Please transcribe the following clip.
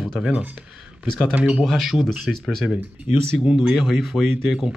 Tá vendo? Por isso que ela tá meio borrachuda, se vocês perceberem. E o segundo erro aí foi ter comprado